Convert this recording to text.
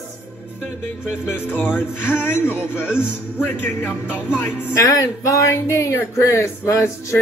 Sending Christmas cards. Hangovers. Rigging up the lights. And finding a Christmas tree.